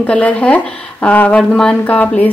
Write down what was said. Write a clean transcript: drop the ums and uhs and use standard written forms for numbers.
Colour है वर्धमान का, आप ले।